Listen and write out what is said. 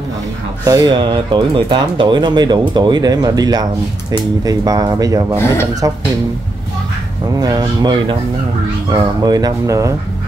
Tới tuổi 18 tuổi nó mới đủ tuổi để mà đi làm, thì bà bây giờ bà mới chăm sóc thêm khoảng 10 năm nữa. 10 năm nữa.